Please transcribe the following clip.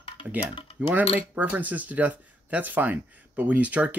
Again, you want to make references to death, that's fine. But when you start